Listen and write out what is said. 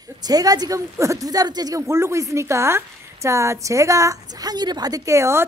제가 지금 두 자루째 지금 고르고 있으니까 자, 제가 항의를 받을게요.